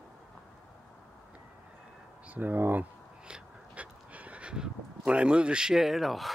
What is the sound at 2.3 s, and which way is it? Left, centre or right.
Speech, right.